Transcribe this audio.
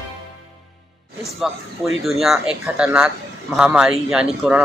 इस वक्त पूरी दुनिया एक खतरनाक महामारी यानी कोरोना।